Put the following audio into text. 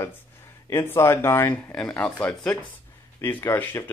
Inside 9 and outside 6. These guys shifted.